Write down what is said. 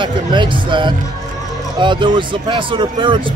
And makes that. There was the pass interference.